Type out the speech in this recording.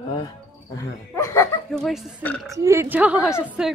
Your voice is so deep. Josh, it's so